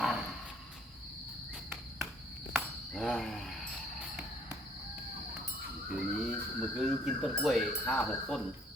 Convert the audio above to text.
เมื่อคืนนี้กินต้นกล้วยห้าหกต้น